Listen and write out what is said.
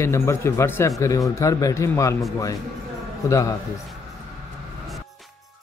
Number पे WhatsApp करें और घर बैठे माल मंगवाएं। खुदा हाफिज़।